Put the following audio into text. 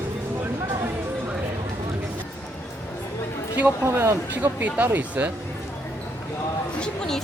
픽업하면 픽업비 따로 있어요? 90분.